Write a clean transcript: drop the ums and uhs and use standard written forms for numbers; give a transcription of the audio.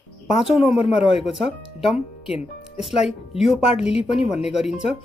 पाँचौं नम्बरमा रहेको छ डमकेन। यसलाई लियोपार्ड लिली पनि भन्ने गरिन्छ।